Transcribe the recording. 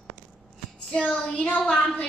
So you know what I'm putting.